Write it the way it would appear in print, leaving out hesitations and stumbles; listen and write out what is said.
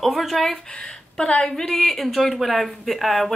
Overdrive, but I really enjoyed what